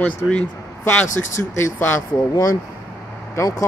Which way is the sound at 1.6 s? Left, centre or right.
Left.